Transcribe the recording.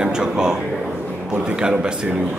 Nem csak a politikáról beszélünk,